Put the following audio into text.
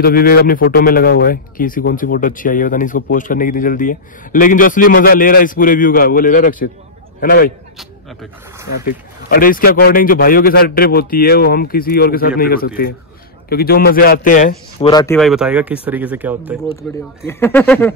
तो विवेक अपनी फोटो में लगा हुआ है कि इसकी कौन सी फोटो अच्छी आई है, पता नहीं इसको पोस्ट करने की इतनी जल्दी है, लेकिन जो असली मजा ले रहा है इस पूरे व्यू का वो ले रहा है रक्षित, है ना भाई? एपिक। और इसके अकॉर्डिंग जो भाइयों के साथ ट्रिप होती है वो हम किसी और के साथ नहीं कर सकते हैं, क्योंकि जो मजे आते हैं वो राठी भाई बताएगा किस तरीके से क्या होता है। बहुत बढ़िया होती है।